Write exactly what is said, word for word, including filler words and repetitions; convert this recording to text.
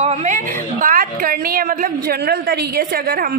हमें बात करनी है, मतलब जनरल तरीके से अगर हम।